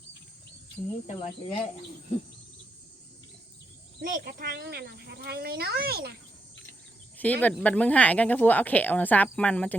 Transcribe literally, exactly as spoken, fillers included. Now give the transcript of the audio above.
นี่แต่ว่าสิได้ นี่กระทังนั่นน่ะกระทังน้อยๆนะ สิบัดบัดมึงหายกันกับผัวเอาแขวนะซับมันมันจะ